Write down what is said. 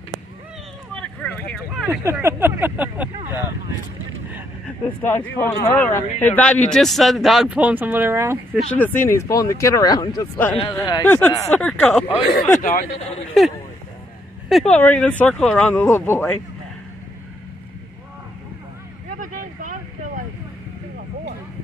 What a crew here. What a crew. What a crew. Come on, Miles. This dog's pulling her around. Hey, Bob, you just saw the dog pulling someone around. You should have seen he's pulling the kid around just then. Yeah, I In a circle. I always want a dog to pull you around like that. He went right in a circle around the little boy. Yeah, but James Bond's still like a boy.